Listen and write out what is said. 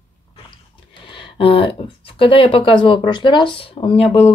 Когда я показывала в прошлый раз, у меня был